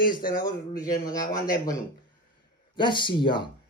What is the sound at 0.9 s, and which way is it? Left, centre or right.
Speech, centre.